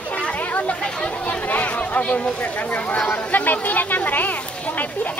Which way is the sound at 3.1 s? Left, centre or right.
Left.